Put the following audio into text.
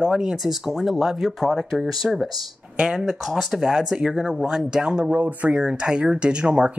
Audience is going to love your product or your service. And the cost of ads that you're going to run down the road for your entire digital marketing